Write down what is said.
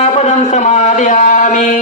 पदं समादियामि.